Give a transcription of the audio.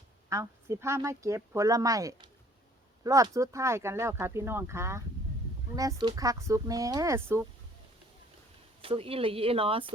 เอาสิพามาเก็บผลไม้ รอบสุดท้ายกันแล้วค่ะพี่น้องค่ะ แน่สุกคักสุกแน่สุก สุกอีหลีอีหลอ